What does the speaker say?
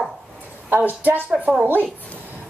I was desperate for relief.